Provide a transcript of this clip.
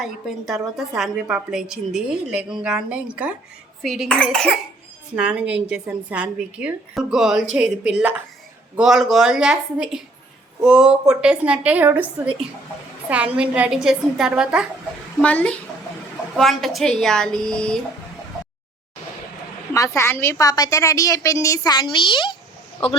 అయిపోయిన తర్వాత శాన్వి పాప లేచింది. లేకంగానే ఇంకా ఫీడింగ్ చేసి స్నానం చేయించేసాను శాన్వికి. గోల్ చేయదు పిల్ల, గోల్ గోల్ చేస్తుంది, ఓ కొట్టేసినట్టే ఏడుస్తుంది. శాన్విని రెడీ చేసిన తర్వాత మళ్ళీ వంట చెయ్యాలి. మా శాన్వి పాప అయితే రెడీ అయిపోయింది. శాన్వి ఒక